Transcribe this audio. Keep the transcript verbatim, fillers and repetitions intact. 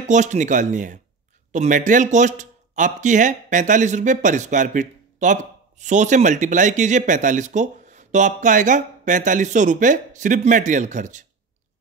Cost निकालनी है। तो मटेरियल कॉस्ट आपकी है पैंतालीस रुपये पर स्क्वायर फीट, तो आप सौ से मल्टीप्लाई कीजिए पैंतालीस को, तो आपका आएगा पैंतालीस सौ रुपये सिर्फ मटेरियल खर्च।